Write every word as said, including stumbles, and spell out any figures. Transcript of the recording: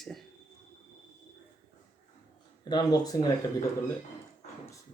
এটা আনবক্সিং এর একটা ভিডিও করলে।